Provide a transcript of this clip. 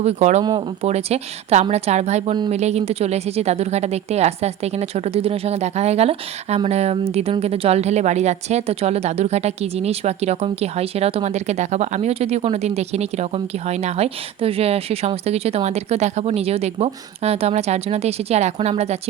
খুবই গরমও পড়েছে। তো আমরা চার ভাই বোন মিলে কিন্তু চলে এসেছি দাদুরঘাটা দেখতে। আস্তে আস্তে এখানে ছোটো দিদুনের সঙ্গে দেখা হয়ে গেল, মানে দিদুন কিন্তু জল ঢেলে বাড়ি যাচ্ছে। তো চলো দাদুরঘাটা কী জিনিস বা কীরকম কী হয় সেটাও তোমাদেরকে দেখাবো। আমিও যদিও কোনো দিন দেখিনি কীরকম কী হয় না হয়, তো সে সমস্ত কিছু তোমাদেরকেও দেখাবো, নিজেও দেখবো। তো আমরা চারজনাতে এসেছি আর এখন আমরা যাচ্ছি।